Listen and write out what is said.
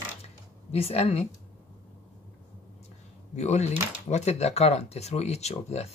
بيسألني بيقول لي what is the current through each of the.